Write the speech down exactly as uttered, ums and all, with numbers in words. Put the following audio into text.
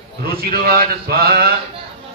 ऋषिरुवाच स्वाहा।